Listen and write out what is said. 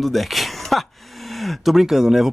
Do deck. Tô brincando, né? Vou